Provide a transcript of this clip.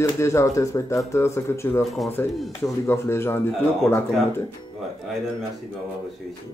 Dire déjà aux téléspectateurs ce que tu leur conseilles sur League of Legends et tout pour la communauté. Ouais, Raiden, merci de m'avoir reçu ici.